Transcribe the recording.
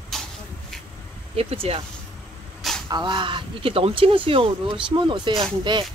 예쁘지요? 아, 와, 이렇게 넘치는 수형으로 심어 놓으세요. 근데.